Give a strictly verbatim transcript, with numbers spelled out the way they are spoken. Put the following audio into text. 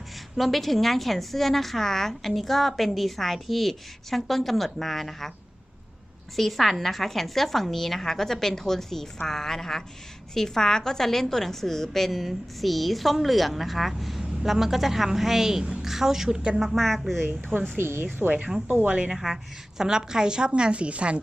รวมไปถึงงานแขนเสื้อนะคะ อันนี้ก็เป็นดีไซน์ที่ช่างต้นกำหนดมานะคะ สีสันนะคะ แขนเสื้อฝั่งนี้นะคะ ก็จะเป็นโทนสีฟ้านะคะ สีฟ้าก็จะเล่นตัวหนังสือเป็นสีส้มเหลืองนะคะ แล้วมันก็จะทำให้เข้าชุดกันมากๆเลย โทนสีสวยทั้งตัวเลยนะคะสำหรับใครชอบงานสีสัน